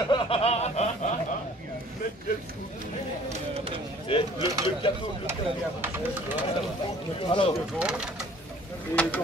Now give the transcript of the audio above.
Et le cadeau. Alors.